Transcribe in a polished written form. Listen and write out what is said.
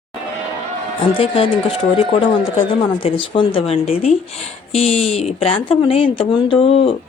అంతేకాదు ఇంకా స్టోరీ కూడా ఉంది కదా, మనం తెలుసుకుందామండి. ఇది ఈ ప్రాంతంని ఇంతకుముందు.